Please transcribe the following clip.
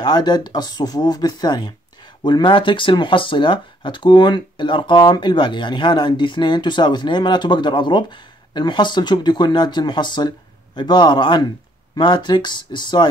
عدد الصفوف بالثانية، وال matrix المحصلة هتكون الأرقام الباقية. يعني هنا عندي 2 تساوي 2، معناته بقدر أضرب المحصل. شو بده يكون ناتج المحصل؟ عبارة عن matrix ال size.